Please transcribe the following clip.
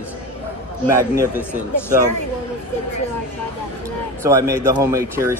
Magnificent. The cherry one was good too. I tried that today. So I made the homemade cherry.